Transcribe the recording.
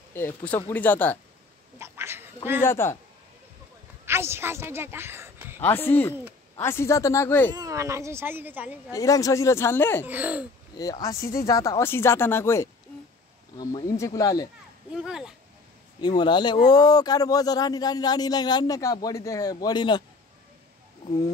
ए पुसप कुडी जाता? कुडी जाता? आसी खासा जाता। आसी? आसी जाता नाकोए? सजिलो छाने। इलाङ सजिलो छानले? ए, आसी चाहिँ जाता, 80 जाता नाकोए। इम चाहिँ कुलाले? इमोला। इमोलाले। ओ, कारो बजा रानी, रानी, रानी, इलाङ रानी न का बढी देखा, बढी न।